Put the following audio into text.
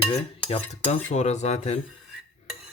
Gibi yaptıktan sonra zaten.